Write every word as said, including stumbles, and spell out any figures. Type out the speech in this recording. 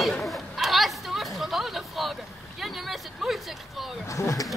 Ah, weißt du, musst du auch noch fragen. Ich hab ja müssen die Müllsäcke tragen.